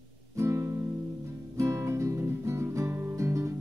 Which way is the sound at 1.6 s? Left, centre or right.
Right.